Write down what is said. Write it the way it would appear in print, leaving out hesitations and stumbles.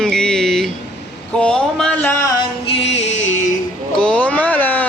కోమలాంగి. కోమల.